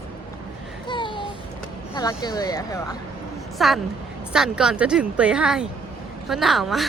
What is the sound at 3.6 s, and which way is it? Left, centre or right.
A woman's voice, centre.